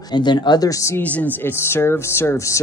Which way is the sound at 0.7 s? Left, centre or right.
Left.